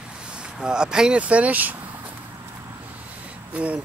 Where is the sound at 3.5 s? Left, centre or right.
Centre.